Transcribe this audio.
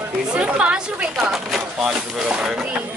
सिर्फ 5 रुपए का। 5 रुपए का पड़ेगा। जी।